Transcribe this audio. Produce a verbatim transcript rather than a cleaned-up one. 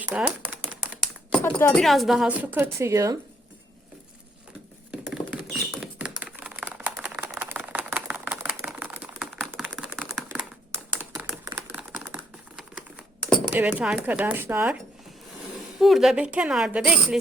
Hatta biraz daha su katayım. Evet arkadaşlar. Burada bir kenarda beklesin.